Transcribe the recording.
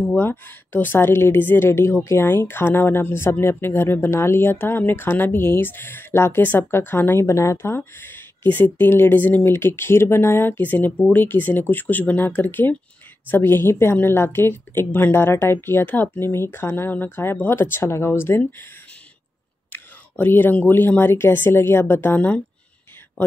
हुआ तो सारी लेडीज़ें रेडी होके आई। खाना वाना सबने अपने घर में बना लिया था। हमने खाना भी यहीं लाके सबका खाना ही बनाया था। किसी 3 लेडीज़ ने मिलके खीर बनाया, किसी ने पूड़ी, किसी ने कुछ कुछ बना करके सब यहीं पे हमने लाके एक भंडारा टाइप किया था। अपने में ही खाना वाना खाया, बहुत अच्छा लगा उस दिन। और ये रंगोली हमारी कैसे लगी आप बताना। और।